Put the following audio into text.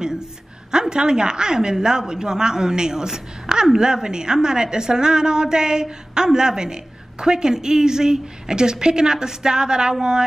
I'm telling y'all, I am in love with doing my own nails. I'm loving it. I'm not at the salon all day. I'm loving it. Quick and easy, and just picking out the style that I want.